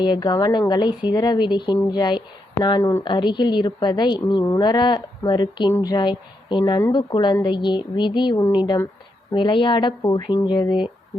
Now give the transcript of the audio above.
கவனங்களை சிதறவிடுகின்றாய். நான் உன் அருகில் இருப்பதை நீ உணர மறுக்கின்றாய். என் அன்பு குழந்தையே, விதி உன்னிடம் விளையாடப் போகின்றது.